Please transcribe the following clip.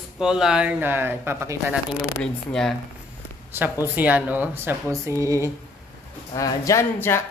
Scholar na ipapakita natin yung grades niya. Siya po si John.